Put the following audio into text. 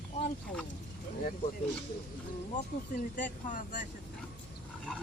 অল্প। অত চিনিতে খাওয়া যায় সেটা।